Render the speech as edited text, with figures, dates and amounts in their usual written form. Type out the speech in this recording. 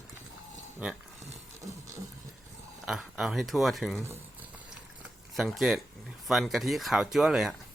เนี่ย อ่ะ เอาให้ทั่วถึง สังเกตฟันกะทิขาวจั๊วเลยอะ